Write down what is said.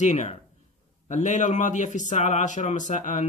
Dinner. الليلة الماضية في الساعة 10 مساء.